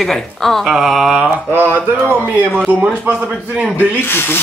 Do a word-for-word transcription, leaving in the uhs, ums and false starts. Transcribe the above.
Gai. Ah. Ah, dă-mi mă mie, mă. Tu mănânci pasta pentru tine, e un deliciu.